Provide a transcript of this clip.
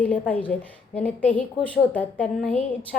दिले पाहिजे, ज्याने तेही खुश होतात, त्यांनाही छान.